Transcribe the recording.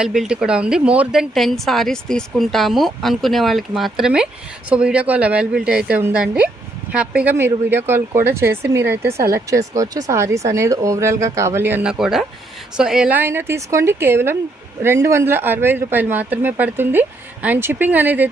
Availability కూడా ఉంది. More than 10 saris తీసుకుంటాము అనుకునే వాళ్ళకి మాత్రమే so video call availability అయితే ఉందండి. హ్యాపీగా మీరు వీడియో కాల్ కూడా చేసి మీరైతే సెలెక్ట్ చేసుకోవచ్చు. సారీస్ అనేది ఓవరాల్గా కావాలి అన్నా కూడా. సో ఎలా అయినా తీసుకోండి, కేవలం 265 రూపాయలు మాత్రమే పడుతుంది. అండ్ షిప్పింగ్ అనేది.